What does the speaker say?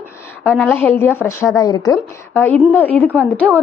நல்லா ஹெல்த்தியாக ஃப்ரெஷ்ஷாக தான் இருக்குது. இதுக்கு வந்துட்டு ஒரு